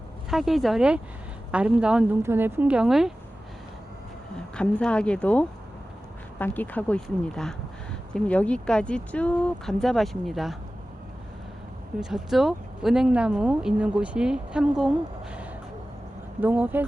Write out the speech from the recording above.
사계절의 아름다운 농촌의 풍경을 감사하게도 만끽하고 있습니다. 지금 여기까지 쭉 감자밭입니다. 그리고 저쪽 은행나무 있는 곳이 30 농업.